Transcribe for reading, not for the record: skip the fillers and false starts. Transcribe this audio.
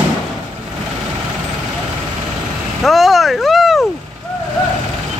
Thôi.